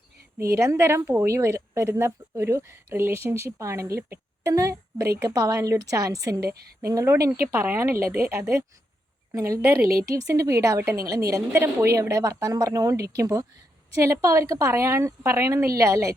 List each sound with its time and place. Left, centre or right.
0.5 s a woman's voice: right
6.8 s speech: right
7.5 s speech: right
10.2 s speech: right
13.9 s speech: right